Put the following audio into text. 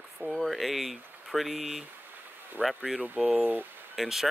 For a pretty reputable insurance.